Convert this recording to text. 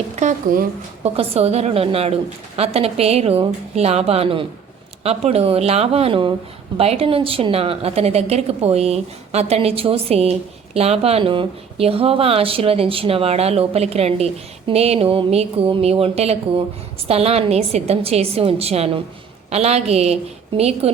రిబ్కాకు ఒక సోదరుడున్నాడు. అతని పేరు లాబాను. అప్పుడు లాబాను బయట నుంచున్న అతని దగ్గరికి పోయి అతన్ని చూసి, లాబాను, యెహోవా ఆశీర్వదించిన వాడా, లోపలికి రండి. నేను మీకు మీ ఒంటెలకు స్థలాన్ని సిద్ధం చేసి ఉంచాను. అలాగే మీకు.